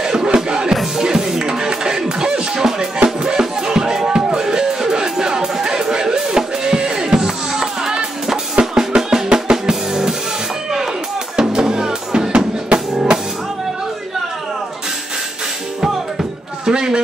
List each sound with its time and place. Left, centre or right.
0.0 s music: centre
11.3 s music: centre
12.7 s drum: centre
15.8 s music: centre